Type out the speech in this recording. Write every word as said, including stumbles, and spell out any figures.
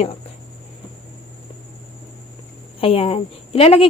Ayan. Ilalagay